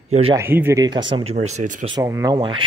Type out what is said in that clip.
Eu já revirei caçamba de Mercedes, pessoal, não acha.